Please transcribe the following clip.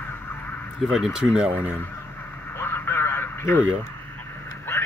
See if I can tune that one in. There we go.